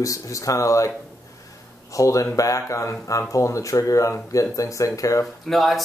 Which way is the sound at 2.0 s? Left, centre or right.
Left.